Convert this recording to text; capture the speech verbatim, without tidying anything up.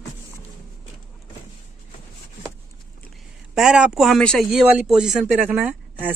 पैर आपको हमेशा ये वाली पोजीशन पे रखना है।